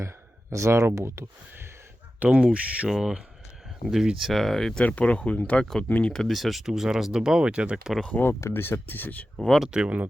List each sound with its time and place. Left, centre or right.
0.5 s speech: right
2.1 s speech: right; by 4.8 s centre
4.8 s speech: left
6.1 s speech: centre
8.1 s speech: left
9.4 s speech: centre
9.6 s speech: centre